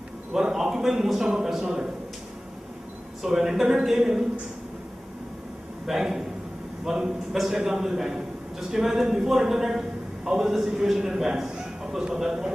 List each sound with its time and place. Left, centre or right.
0.3 s a man's voice: centre
3.3 s a man's voice: centre
5.9 s a man's voice: centre